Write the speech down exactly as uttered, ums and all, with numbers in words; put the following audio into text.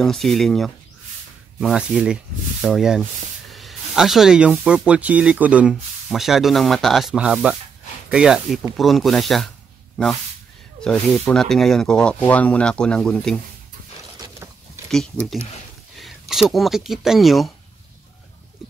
Yung sili nyo. Mga sili. So, yan. Actually, yung purple chili ko dun, masyado nang mataas, mahaba. Kaya, ipuprune ko na siya. No? So, sige, prune natin ngayon. Kuha, kuha muna ako ng gunting. Okay, gunting. So, kung makikita nyo,